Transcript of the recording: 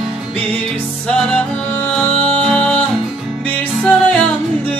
Bir sana, bir sana yandım.